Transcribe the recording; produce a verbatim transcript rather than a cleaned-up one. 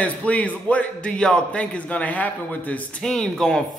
Please, what do y'all think is gonna happen with this team going